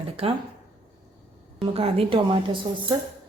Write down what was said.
എടുക്കാം. നമുക്ക് ആദ്യം ടൊമാറ്റോ സോസ്.